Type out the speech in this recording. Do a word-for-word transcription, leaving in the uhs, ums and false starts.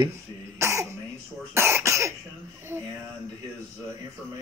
He, he was the main source of information, and his uh, information.